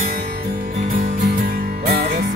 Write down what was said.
Pada.